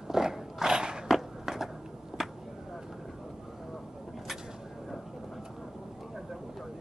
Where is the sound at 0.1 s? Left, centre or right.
Centre.